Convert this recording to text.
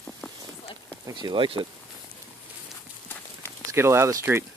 I think she likes it. Skittle out of the street.